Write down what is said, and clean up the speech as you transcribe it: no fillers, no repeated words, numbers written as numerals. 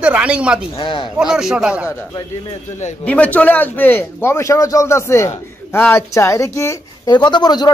Running মাদি। 1500 টাকা। ডিমে চলে আসবে, গবেষণা চলতেছে। আচ্ছা, এটা কি কত বড় জোড়া?